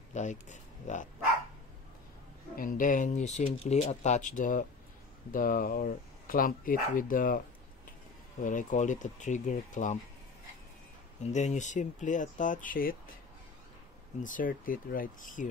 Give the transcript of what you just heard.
Like that. And then you simply attach the or clamp it with the, well, I call it a trigger clamp. And then you simply attach it, insert it right here.